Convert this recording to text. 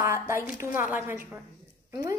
That you do not like my drawing. I'm going.